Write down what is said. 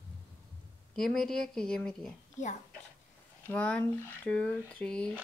ये मेरी है कि ये मेरी है? या। 1 2 3।